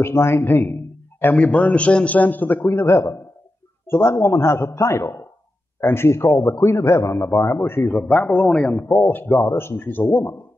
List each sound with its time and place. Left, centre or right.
0.0 s a man's voice: left
1.2 s a man's voice: centre
8.0 s a man's voice: centre
8.7 s a man's voice: left